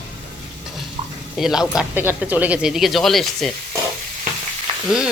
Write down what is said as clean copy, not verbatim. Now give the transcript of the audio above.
এই যে লাউ কাটতে কাটতে চলে গেছে, এদিকে জল এসছে।